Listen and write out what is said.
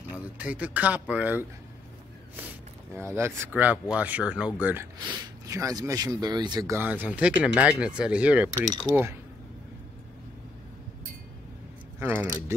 I'll take the copper out. Yeah, that scrap washer, no good. Transmission bearings are gone. So I'm taking the magnets out of here. They're pretty cool. I don't know what I'm gonna do.